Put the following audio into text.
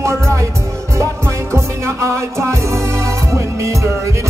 Right, bad mind come in all time. When me early.